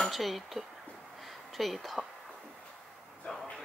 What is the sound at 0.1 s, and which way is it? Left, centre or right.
Speech, centre.